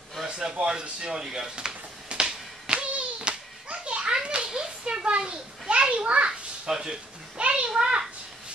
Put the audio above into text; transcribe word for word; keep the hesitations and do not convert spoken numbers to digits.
Press that bar to the ceiling, you guys. Hey, look it, I'm the Easter Bunny. Daddy, watch. Touch it. Daddy, watch.